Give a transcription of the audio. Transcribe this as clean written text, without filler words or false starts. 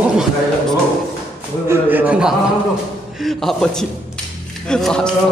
Kenapa? Apa sih?